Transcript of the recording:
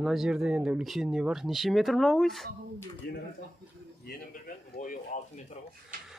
Mına jerde endi úlken ne bar? Neshe metr mınaw ózi? Enin bilmedim, boyı 6 metr ǵoy.